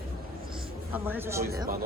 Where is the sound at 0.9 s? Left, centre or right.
Centre.